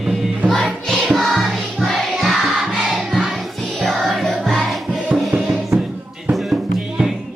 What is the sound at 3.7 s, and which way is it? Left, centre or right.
Music, centre.